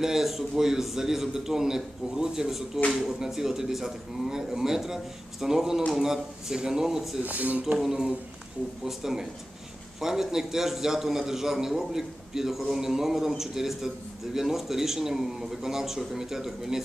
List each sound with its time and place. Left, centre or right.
0.0 s a man's voice: centre
7.2 s speech: right
7.8 s a man's voice: centre